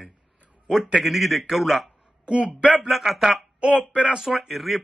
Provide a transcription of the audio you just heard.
O technique de kɛr'u la k'u bɛɛ bila ka taa opération.